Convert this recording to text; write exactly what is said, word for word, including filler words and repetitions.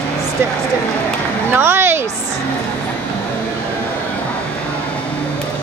Stick, stick. Nice.